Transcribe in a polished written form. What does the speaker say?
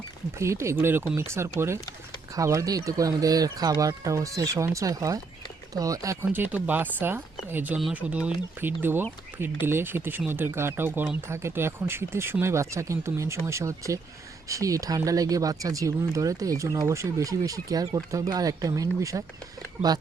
Feed, এগুলো এরকম mixer করে খাবার দিই, এতে করে আমাদের খাবারটা হচ্ছে সঞ্চয় হয়। তো এখন যেহেতু বাচ্চা, এর জন্য শুধু ফিড দেবো। ফিড দিলে শীতের সময় ওদের গাটাও গরম থাকে। তো এখন শীতের সময় বাচ্চা কিন্তু মেন সমস্যা হচ্ছে ঠান্ডা লেগে বাচ্চা জীবাণু ধরে, তো এর জন্য অবশ্যই বেশি বেশি কেয়ার করতে হবে। আর একটা মেন বিষয়,